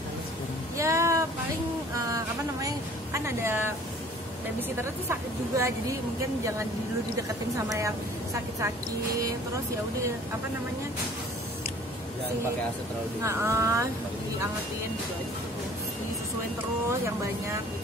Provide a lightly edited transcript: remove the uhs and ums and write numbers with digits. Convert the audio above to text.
Ya paling apa namanya, kan ada babysitternya tuh sakit juga, jadi mungkin jangan dulu dideketin sama yang sakit-sakit. Terus ya udah apa namanya, jangan pakai AC terlalu dingin. Diangetin gitu aja terus, disusuin terus yang banyak.